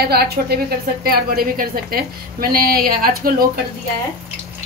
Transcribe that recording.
तो आज छोटे भी कर सकते हैं और बड़े भी कर सकते हैं। मैंने आज को लो कर दिया है।